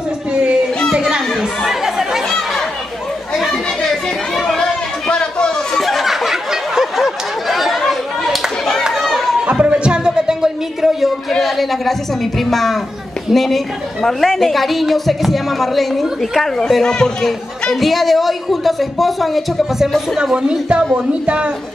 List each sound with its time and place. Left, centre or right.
0.3 s a woman's voice: centre
0.9 s children playing: centre
1.6 s chatter: centre
4.4 s chatter: centre
5.8 s a sound: centre
7.8 s a sound: centre
8.8 s chatter: centre
9.5 s a sound: right; by 11.9 s centre
12.4 s a woman's voice: centre
17.7 s a woman's voice: centre
20.2 s a woman's voice: centre